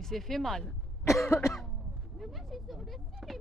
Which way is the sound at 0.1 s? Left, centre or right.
Centre.